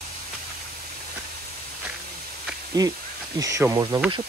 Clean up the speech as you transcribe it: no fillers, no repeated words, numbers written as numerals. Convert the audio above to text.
И еще можно выше.